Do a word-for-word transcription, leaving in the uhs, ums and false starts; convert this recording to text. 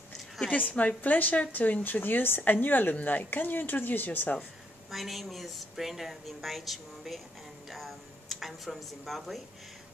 Hi. It is my pleasure to introduce a new alumni. Can you introduce yourself? My name is Brenda Vimbai Chimombe, and um, I'm from Zimbabwe.